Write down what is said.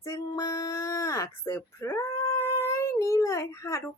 จึ้งมากเซอร์ไพรส์นี้เลยค่ะทุก